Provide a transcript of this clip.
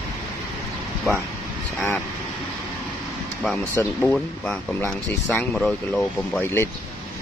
បាទស្អាតបាទម៉ាស៊ីន4បាទកម្លាំងស៊ីសាំង100គីឡូ8លីត្រ។